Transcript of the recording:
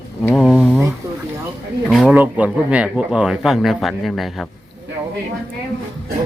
โอ้ ตัวเดียว โอ้รบกวนคุณแม่พูดเว้าให้ฟังในฝันยังไงครับ